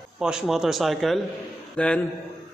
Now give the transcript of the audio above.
Posh motorcycle. Then,